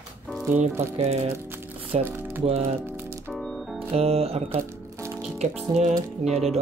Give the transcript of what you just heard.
Ini pakai set buat angkat keycapsnya. Ini ada dua.